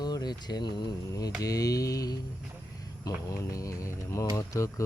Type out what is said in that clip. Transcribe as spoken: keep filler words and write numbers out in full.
করেছেন নিজেই মনের মতো।